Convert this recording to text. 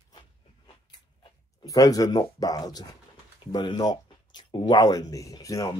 The flavours are not bad, but they're not wowing me. Do you know what I